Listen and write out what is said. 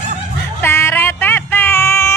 Teretete.